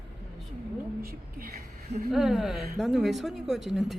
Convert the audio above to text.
이런 식으로. 너무 쉽게. 네. 나는 왜 선이 그어지는데?